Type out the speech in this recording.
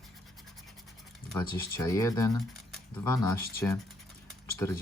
21, 12, 40.